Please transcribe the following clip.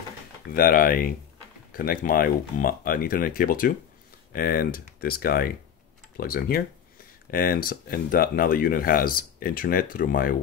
that I connect my an Ethernet cable to, and this guy plugs in here, and now the unit has internet through my